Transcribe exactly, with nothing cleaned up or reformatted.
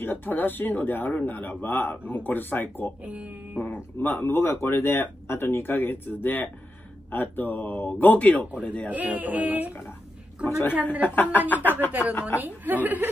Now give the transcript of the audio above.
が正しいのであるならば、もうこれ最高。えー。うん。まあ、僕はこれで、あとにかげつで、あとごキロこれでやってようと思いますから。このチャンネルこんなに食べてるのに。そうです。